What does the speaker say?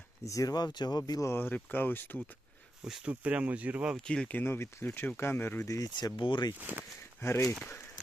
Зірвав цього білого грибка ось тут. Ось тут прямо зірвав, тільки но відключив камеру, дивіться, бурий гриб.